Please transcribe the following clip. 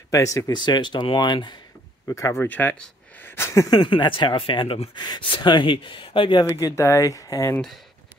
Basically searched online recovery tracks. That's how I found them. So hope you have a good day, and